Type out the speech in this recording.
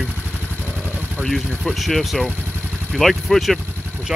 are using your foot shift. So if you like the foot shift, which